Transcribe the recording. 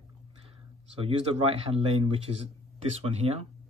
So use the right hand lane, which is this one here.